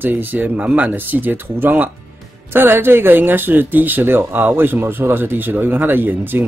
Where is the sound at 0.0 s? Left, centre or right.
Right.